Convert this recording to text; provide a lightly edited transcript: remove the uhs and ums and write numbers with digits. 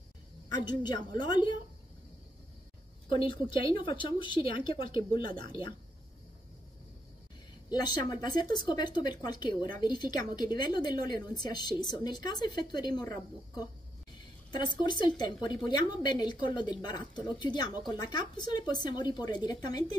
Aggiungiamo l'olio. Con il cucchiaino facciamo uscire anche qualche bolla d'aria. Lasciamo il vasetto scoperto per qualche ora, verifichiamo che il livello dell'olio non sia sceso, nel caso effettueremo un rabbocco. Trascorso il tempo ripuliamo bene il collo del barattolo, chiudiamo con la capsula e possiamo riporre direttamente